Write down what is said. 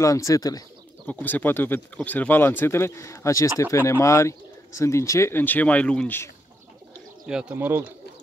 Lanțetele. După cum se poate observa lanțetele, aceste pene mari sunt din ce în ce mai lungi. Iată, mă rog.